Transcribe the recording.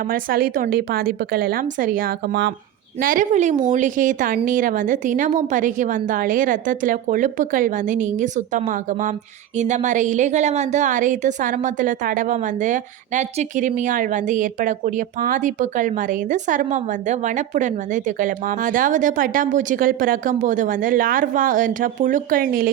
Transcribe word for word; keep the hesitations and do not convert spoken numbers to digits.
சளி தொண்டை பாதிப்புகள் எல்லாம் சரியாகுமாம். நறுவிழி மூலிகை தண்ணீரை வந்து தினமும் பருகி வந்தாலே ரத்தத்தில் கொழுப்புக்கள் வந்து நீங்கி சுத்தமாகுமாம். இந்த மாதிரி இலைகளை வந்து அரைத்து சருமத்தில் தடவை வந்து நச்சு கிருமியால் வந்து ஏற்படக்கூடிய பாதிப்புகள் மறைந்து சருமம் வந்து வனப்புடன் வந்து திகழுமாம். அதாவது பட்டாம்பூச்சிகள் பிறக்கும் போது வந்து லார்வா என்ற புழுக்கள் நிலை.